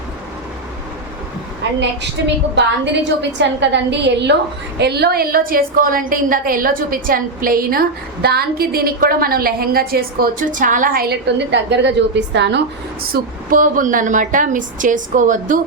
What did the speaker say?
And next మీకు బాందిని చూపించాను కదండి, yellow yellow yellow చేసుకోవాలంటే ఇందాక ఎల్లో చూపించాను ప్లెయిన్, దానికి దీనికి కూడా మనం లెహెంగా చేసుకోవచ్చు. చాలా హైలైట్ ఉంది, దగ్గరగా చూపిస్తాను. సూపర్బ్ ఉందన్నమాట, మిస్ చేసుకోవద్దు.